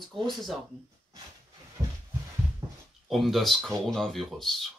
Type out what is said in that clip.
Große Sorgen. Um das Coronavirus.